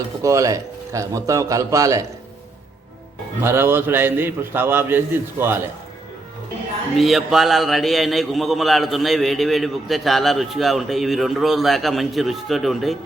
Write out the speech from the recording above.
కలుపుకోవాలి, మొత్తం కలపాలి. మరవోసుడు అయింది. ఇప్పుడు స్టవ్ ఆఫ్ చేసి దించుకోవాలి. బియ్యపాలాలు రెడీ అయినాయి, గుమగుమలాడుతున్నాయి. వేడి వేడి బుక్తే చాలా రుచిగా ఉంటాయి. ఇవి 2 రోజుల దాకా మంచి రుచితోటి ఉంటాయి.